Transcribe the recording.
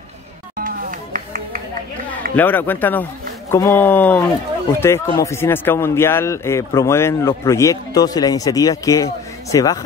Laura, cuéntanos cómo ustedes como Oficina Scout Mundial promueven los proyectos y las iniciativas que se bajan.